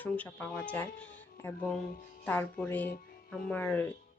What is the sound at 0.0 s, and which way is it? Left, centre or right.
Speech, centre.